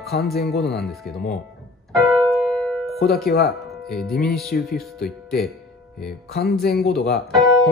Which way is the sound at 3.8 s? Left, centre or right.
Centre.